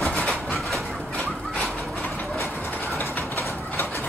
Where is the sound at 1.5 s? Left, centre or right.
Centre.